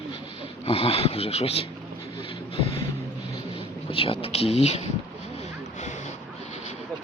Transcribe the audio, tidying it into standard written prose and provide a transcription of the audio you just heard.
Ага, вже щось. Початки.